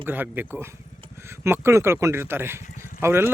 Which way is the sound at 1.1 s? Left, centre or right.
Right.